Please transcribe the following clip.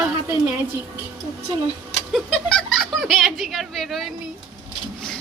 হাতে ম্যাজিক হচ্ছে না। ম্যাজিক আর বেরোয়নি।